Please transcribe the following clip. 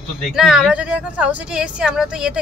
না, আমরা যদি এখন সাউথ সিটি এসেছি, আমরা তো ইয়েতে।